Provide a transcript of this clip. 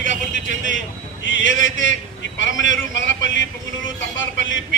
అభివృద్ధి చెంది ఈ ఏదైతే ఈ పలమనేరు, మదనపల్లి, పుంగనూరు, తంబళ్లపల్లి,